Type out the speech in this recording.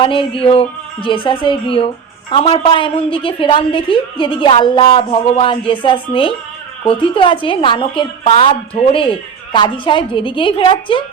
ভগবানের গৃহ, জেসাসের গৃহ। আমার পা এমন দিকে ফেরান দেখি যেদিকে আল্লাহ, ভগবান, জেসাস নেই। কথিত আছে নানকের পা ধরে কাজী সাহেব যেদিকেই ফেরাচ্ছে